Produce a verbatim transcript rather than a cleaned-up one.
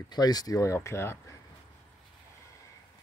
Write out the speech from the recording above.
Replace the oil cap.